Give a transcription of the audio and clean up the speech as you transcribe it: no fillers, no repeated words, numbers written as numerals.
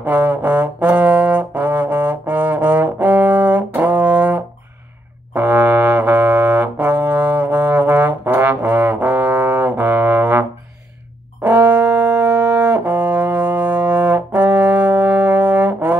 (no speech)